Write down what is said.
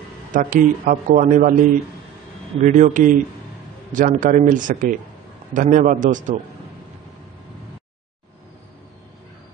ताकि आपको आने वाली वीडियो की जानकारी मिल सके। धन्यवाद दोस्तों।